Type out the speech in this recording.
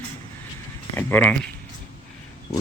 அப்புறம்.